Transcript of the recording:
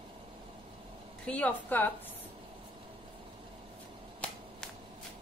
Three of Cups.